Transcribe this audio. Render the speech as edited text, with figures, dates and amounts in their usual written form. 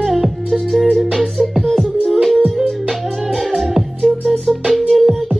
Just dirty pussy 'cause I'm lonely. If you got something you like to